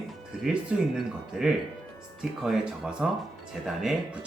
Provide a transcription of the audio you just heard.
드릴 수 있는 것들을 스티커에 적어서 제단에